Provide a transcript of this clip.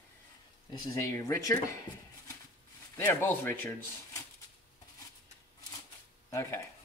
This is a Richard. They are both Richards. Okay.